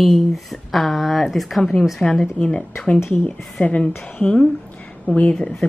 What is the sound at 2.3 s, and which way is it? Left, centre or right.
Speech, left.